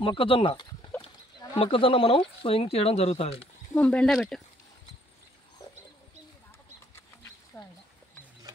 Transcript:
మొక్కజొన్న మనం సోయింగ్ చేయడం జరుగుతుంది. బెండ పెట్టు.